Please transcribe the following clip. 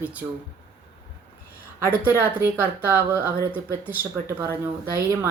അടുത്ത രാത്രി കർത്താവ് അവന് പ്രത്യക്ഷപ്പെട്ടു പറഞ്ഞു, ധൈര്യമായി.